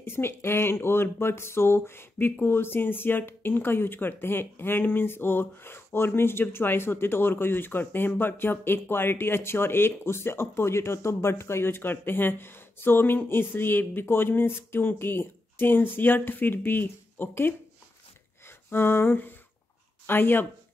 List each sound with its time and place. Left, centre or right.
0.0 s speech: left
18.7 s speech: left